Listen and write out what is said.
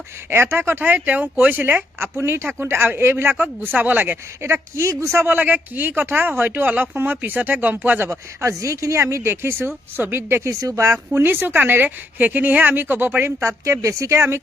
এটা কথাই তেওঁ কৈছিলে, আপুনি থাকোঁতে এইবিলাকক গুচাব লাগে। এতিয়া কি গুচাব লাগে, কি কথা, হয়তো অলপ সময় পিছতহে গম পোৱা যাব। আৰু যিখিনি আমি দেখিছোঁ, ছবিত দেখিছোঁ বা শুনিছোঁ কাণেৰে, সেইখিনিহে আমি ক'ব পাৰিম। তাতকৈ বেছিকৈ আমি।